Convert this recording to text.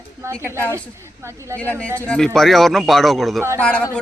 ఇక్కడ కావాల్సిన ఇలా నేచురల్. మీ పర్యావరణం పాడవకూడదు. పాడవకూడదు.